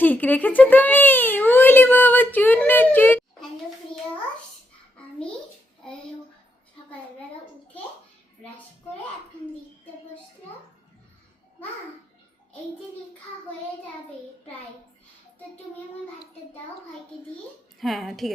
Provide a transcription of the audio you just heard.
ঠিক রেখেছো তুমি? ওলে বাবা, চুন্ন চুন। হ্যালো প্রিয়স, আমি সকালবেলা উঠে ব্রাশ করে এখন লিখতে বসলাম। মা, এই যে লেখা হয়ে যাবে প্রায়, তো তুমি আমার ভাতটা দাও ভাইকে দিয়ে। হ্যাঁ, ঠিক।